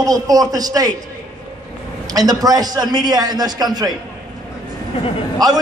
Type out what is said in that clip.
Fourth Estate in the press and media in this country. I